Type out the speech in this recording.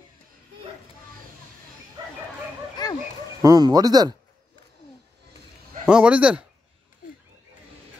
What is that? What is that?